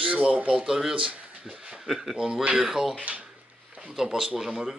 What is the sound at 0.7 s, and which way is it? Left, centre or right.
Speech, centre.